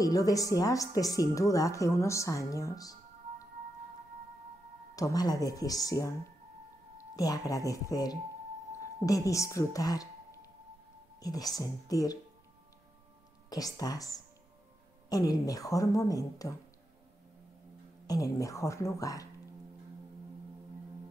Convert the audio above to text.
Y lo deseaste sin duda hace unos años. Toma la decisión de agradecer, de disfrutar y de sentir que estás en el mejor momento, en el mejor lugar.